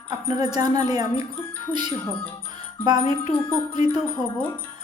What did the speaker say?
আপনারা জানালে আমি খুব খুশি হব বা আমি একটু উপকৃত হব।